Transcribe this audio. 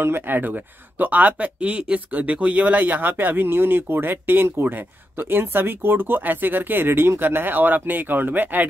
में ऐड हो गए। तो आप इस देखो ये वाला यहाँ पे अभी new new code है, 10 कोड है, तो इन सभी कोड को ऐसे करके रिडीम करना है और अपने अकाउंट में ऐड।